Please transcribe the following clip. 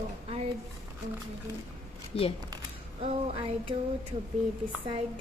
I Yeah. Oh, I do to be decided.